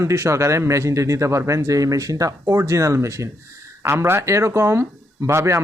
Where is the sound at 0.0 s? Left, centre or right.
Right.